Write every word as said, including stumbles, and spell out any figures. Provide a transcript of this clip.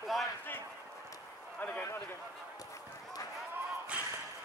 And again, and again.